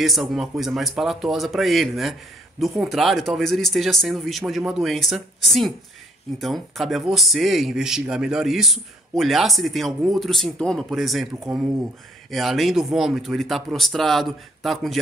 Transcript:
Alguma coisa mais palatosa para ele, né? Do contrário, talvez ele esteja sendo vítima de uma doença, sim. Então, cabe a você investigar melhor isso, olhar se ele tem algum outro sintoma, por exemplo, como além do vômito, ele está prostrado, está com